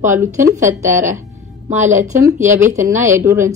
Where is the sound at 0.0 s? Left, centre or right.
Centre.